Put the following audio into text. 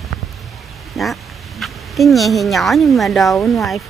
Đó. Cái nhà thì nhỏ nhưng mà đồ bên ngoài.